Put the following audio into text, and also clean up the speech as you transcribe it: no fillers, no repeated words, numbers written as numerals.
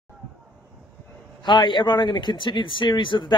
Hi everyone, I'm going to continue the series of the